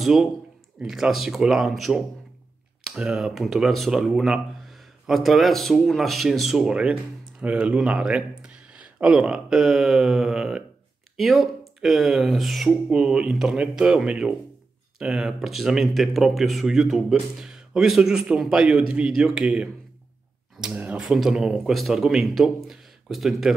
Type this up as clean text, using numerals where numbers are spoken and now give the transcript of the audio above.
Il classico lancio appunto verso la Luna attraverso un ascensore lunare. Allora, io su internet, o meglio precisamente proprio su YouTube, ho visto giusto un paio di video che affrontano questo argomento, questo